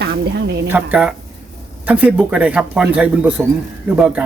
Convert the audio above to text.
ตามได้ทางใดเนี่ย ครับก็ ทั้งเฟซบุ๊กก็ได้ครับพรชัยบุญผสมหรือบ่ก